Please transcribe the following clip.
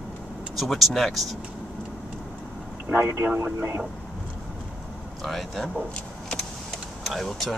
So what's next? Now you're dealing with me. All right then. I will turn.